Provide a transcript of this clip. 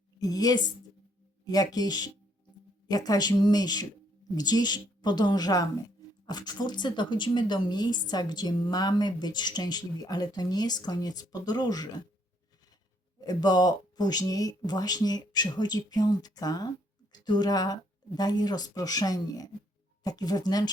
Jest jakaś myśl, gdzieś podążamy, a w czwórce dochodzimy do miejsca, gdzie mamy być szczęśliwi, ale to nie jest koniec podróży, bo później właśnie przychodzi piątka, która daje rozproszenie, taki wewnętrzny.